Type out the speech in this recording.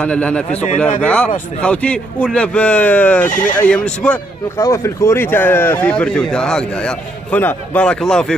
لهنا في سوق الأربعاء خوتي، ولا في أيام الأسبوع نلقاوه في الكوري تاع في فرتوته هكذا. يا خونا بارك الله فيك.